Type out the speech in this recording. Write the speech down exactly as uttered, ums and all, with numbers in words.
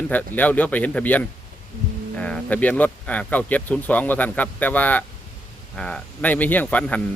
แล้วเลี้ยวไปเห็นทะเบียน อ่าทะเบียนรถอ่าเก้าเจ็ดศูนย์สองว่าท่านครับ แต่ว่า อ่าในไม่เฮี้ยงฝันหัน